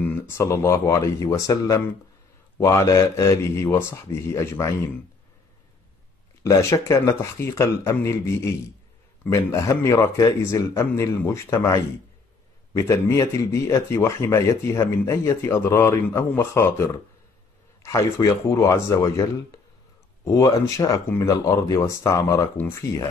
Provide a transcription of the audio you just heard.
صلى الله عليه وسلم وعلى آله وصحبه أجمعين. لا شك أن تحقيق الأمن البيئي من أهم ركائز الأمن المجتمعي بتنمية البيئة وحمايتها من أي أضرار أو مخاطر، حيث يقول عز وجل: هو أنشأكم من الأرض واستعمركم فيها.